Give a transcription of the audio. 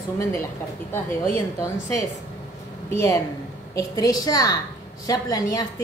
Resumen de las cartitas de hoy entonces. Bien, Estrella, ya planeaste.